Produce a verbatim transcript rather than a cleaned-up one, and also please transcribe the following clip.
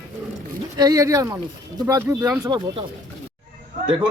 এই এরিয়ার মানুষ, দুবরাজপুর বিধানসভার ভোটার। দেখুন।